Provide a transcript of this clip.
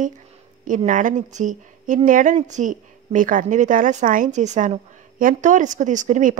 ఇన్నేళ్ల నుంచి మీకు అన్ని విధాలా సాయం చేశాను. ఎంతో రిస్క్ తీసుకుని మీ